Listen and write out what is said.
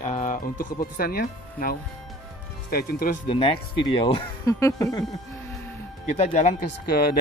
Untuk keputusannya, now stay tune terus the next video. Kita jalan ke